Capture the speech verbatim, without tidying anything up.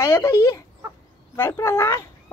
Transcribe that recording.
Saia daí. Vai pra lá.